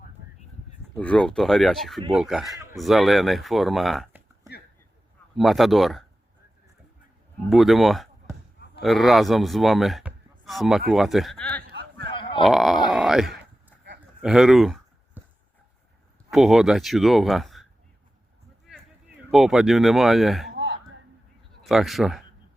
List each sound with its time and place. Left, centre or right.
0.9 s speech: centre
5.4 s speech: centre
7.5 s a man's voice: centre
12.0 s a sound: left
12.4 s speech: centre
12.9 s a sound: centre
16.3 s speech: centre
19.3 s speech: centre
21.6 s speech: centre